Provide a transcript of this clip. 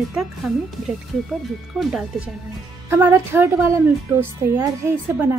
तक हमें ब्रेड के ऊपर दूध को डालते जाना है। हमारा थर्ड वाला मिल्क टोस्ट तैयार है। इसे बना।